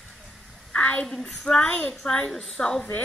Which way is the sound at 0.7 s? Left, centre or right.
Left.